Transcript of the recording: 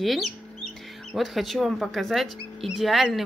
День. Вот хочу вам показать идеальный.